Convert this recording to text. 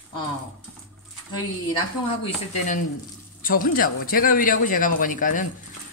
저희 남편하고 있을 때는 저 혼자고 제가 요리하고 제가 먹으니까는.